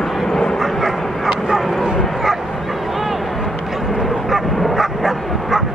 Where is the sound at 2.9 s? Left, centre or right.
Centre.